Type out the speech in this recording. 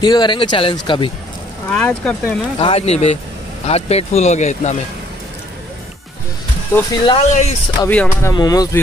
ठीक है, करेंगे चैलेंज कभी। आज करते हैं ना? आज नहीं बे, आज पेट फुल हो गया इतना में। तो फिलहाल गाइस अभी हमारा मोमोज भी।